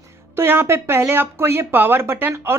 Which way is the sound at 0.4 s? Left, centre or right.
Right.